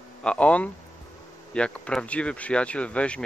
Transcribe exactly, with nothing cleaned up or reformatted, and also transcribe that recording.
A On, jak prawdziwy przyjaciel, weźmie.